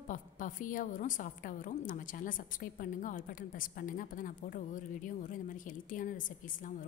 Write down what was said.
பஃபியாக வரும், சாஃப்டாக வரும். நம்ம சேனலை சப்ஸ்கிரைப் பண்ணுங்கள், all button press பண்ணுங்கள். அப்போ தான் நான் போடுற ஒவ்வொரு வீடியோ வரும். இந்த மாதிரி ஹெல்த்தியான ரெசிபீஸ்லாம் வரும்.